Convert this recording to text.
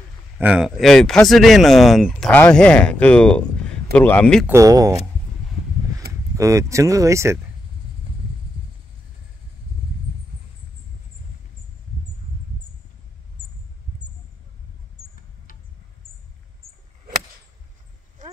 예, 파스리는 다 해. 그리고 안 믿고, 그 증거가 있어야 돼.